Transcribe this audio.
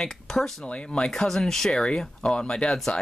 Personally, my cousin Sherry, on my dad's side.